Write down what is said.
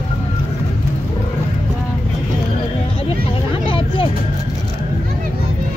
अभी खाएगा, हाँ, बैठ के।